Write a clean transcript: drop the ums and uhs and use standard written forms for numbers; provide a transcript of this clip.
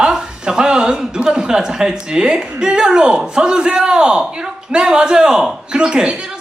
자, 과연 누가 누가 잘할지 일렬로 서주세요. 이렇게. 네, 맞아요. 그렇게. 이대로.